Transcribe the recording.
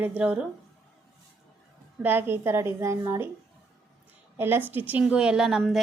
ಹೇಳಿದ್ರು ಅವರು. ಬ್ಯಾಕ್ ಈ ಥರ ಡಿಸೈನ್ ಮಾಡಿ, ಎಲ್ಲ ಸ್ಟಿಚಿಂಗು ಎಲ್ಲ ನಮ್ಮದೇ.